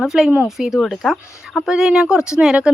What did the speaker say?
Flame off ചെയ്ത് കൊടുക്കാം. അപ്പോൾ ഇത് ഞാൻ കുറച്ച് നേരമൊക്കെ.